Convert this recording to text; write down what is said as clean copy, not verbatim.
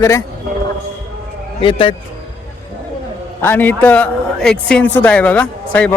वगैरे येत आहेत. आणि इथं एक सीन सुद्धा आहे बघा. साईबाबा.